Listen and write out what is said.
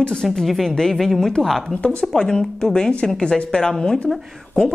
Muito simples de vender e vende muito rápido. Então você pode muito bem, se não quiser esperar muito, né? Compra.